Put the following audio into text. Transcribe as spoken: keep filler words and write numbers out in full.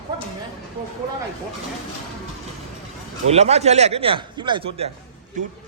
คนนี่ไหมพวกโคราชไรโคตรไหม โอ้ยเรามาเทียแรกด้วยเนี่ยคลิปไลฟ์สดเนี่ยจุด